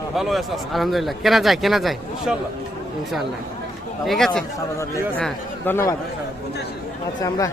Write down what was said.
ভালো আছে। আলহামদুলিল্লাহ, কেনা যায়, কেনা যায়। ইনশাআল্লাহ। ইনশাআল্লাহ, ঠিক আছে, হ্যাঁ, ধন্যবাদ। আচ্ছা, আমরা।